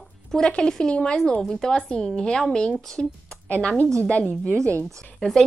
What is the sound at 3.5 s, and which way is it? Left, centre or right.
A woman's voice, left.